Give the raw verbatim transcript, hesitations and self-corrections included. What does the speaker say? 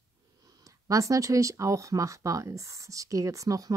Was natürlich auch machbar ist. Ich gehe jetzt nochmal